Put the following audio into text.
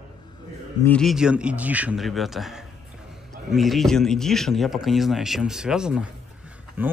Meridian Edition, ребята. Meridian Edition, я пока не знаю, с чем связано. Но